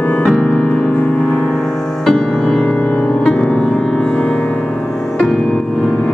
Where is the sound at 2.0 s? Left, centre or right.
Centre.